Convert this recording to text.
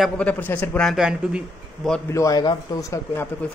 आपको पता है प्रोसेसर पुराना तो AnTuTu भी बहुत बिलो आएगा, तो उसका यहाँ पे कोई।